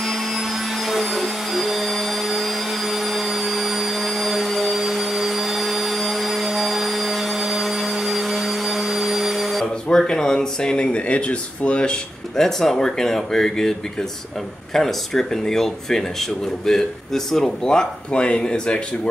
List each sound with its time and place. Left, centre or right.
0.0 s vacuum cleaner: centre
9.8 s speech: centre
12.4 s speech: centre